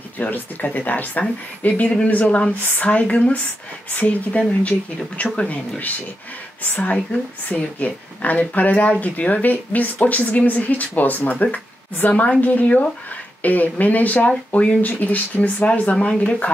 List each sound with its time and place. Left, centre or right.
0.2 s speech: left
6.8 s speech: left